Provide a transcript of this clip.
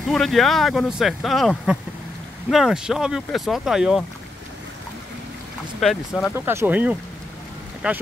Dura de água no sertão. Não chove, o pessoal tá aí, ó. Desperdiçando até o cachorrinho.